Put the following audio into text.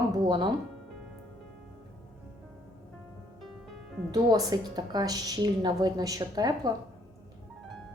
Боном. Досить така щільна, видно, що тепла.